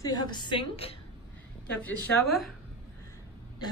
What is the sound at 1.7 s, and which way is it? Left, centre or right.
Speech, centre.